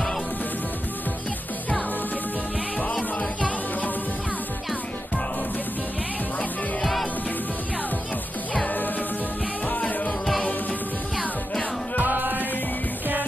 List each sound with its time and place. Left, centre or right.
2.8 s music: left
6.8 s music: centre
8.6 s music: left
12.0 s music: right